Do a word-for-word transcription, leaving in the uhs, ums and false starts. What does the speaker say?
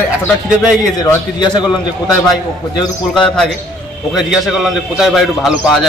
এতটা খিদে পেয়ে গিয়েছে, রনিতকে জিজ্ঞাসা করলাম যে কোথায় ভাই, ও যেহেতু কলকাতায় থাকে, ওকে জিজ্ঞাসা করলাম যে কোথায় ভাই একটু ভালো পাওয়া যায়।